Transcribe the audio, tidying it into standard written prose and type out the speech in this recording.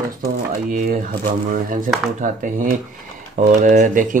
दोस्तों आइए अब हम हैंडसेट को उठाते हैं और देखें।